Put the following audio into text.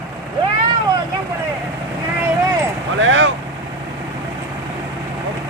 แล้วยังบ่ได้ง่ายเลย พอแล้ว